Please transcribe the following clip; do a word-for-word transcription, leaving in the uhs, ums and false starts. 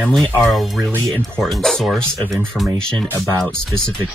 Family are a really important source of information about specific